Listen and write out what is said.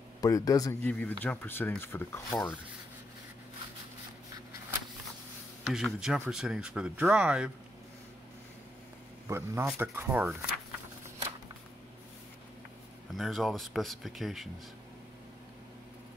But it doesn't give you the jumper settings for the card. It gives you the jumper settings for the drive, but not the card. And there's all the specifications.